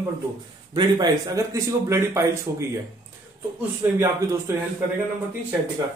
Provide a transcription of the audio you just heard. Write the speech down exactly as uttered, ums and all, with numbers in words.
Number दो, bloody piles. अगर किसी को ब्लडी पाइल्स हो गई है तो उसमें भी आपके दोस्तों हेल्प करेगा। नंबर तीन, साइटिका।